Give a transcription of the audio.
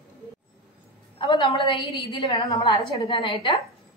അപ്പോൾ നമ്മൾ ഈ രീതിയിൽ വേണം നമ്മൾ അരച്ചെടുക്കാനായിട്ട്.